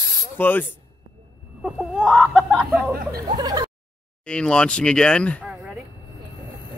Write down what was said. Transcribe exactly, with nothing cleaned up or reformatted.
Close. Wow! Launching again. All right, ready?